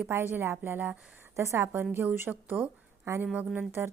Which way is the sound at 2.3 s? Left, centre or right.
Right.